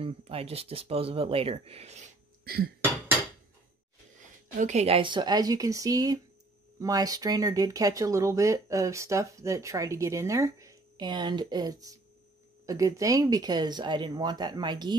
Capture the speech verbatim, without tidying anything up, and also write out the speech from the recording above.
I just dispose of it later. Okay guys, so as you can see, my strainer did catch a little bit of stuff that tried to get in there, and it's a good thing because I didn't want that in my ghee.